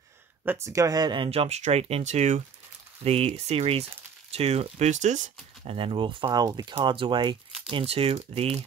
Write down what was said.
Let's go ahead and jump straight into the Series 2 boosters, and then we'll file the cards away into the